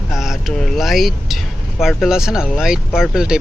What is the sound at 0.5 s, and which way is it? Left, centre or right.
Speech, centre.